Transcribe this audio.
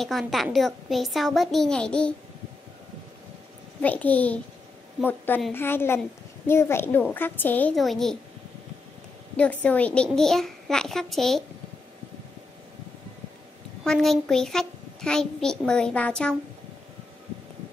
Còn tạm được, về sau bớt đi nhảy đi. Vậy thì một tuần hai lần, như vậy đủ khắc chế rồi nhỉ? Được rồi, Định Nghĩa, lại khắc chế. Hoan nghênh quý khách, hai vị mời vào trong.